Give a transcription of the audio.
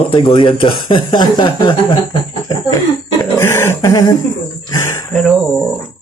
No tengo dientes. Pero.